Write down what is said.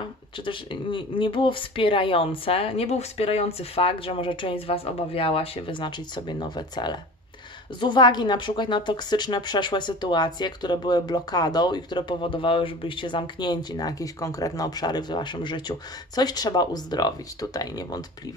Czy też nie było wspierające, nie był wspierający fakt, że może część z Was obawiała się wyznaczyć sobie nowe cele. Z uwagi na przykład na toksyczne przeszłe sytuacje, które były blokadą i które powodowały, że byliście zamknięci na jakieś konkretne obszary w Waszym życiu. Coś trzeba uzdrowić tutaj niewątpliwie.